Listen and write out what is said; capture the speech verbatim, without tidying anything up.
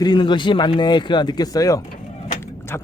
드리는 것이 맞네 그가 느꼈어요.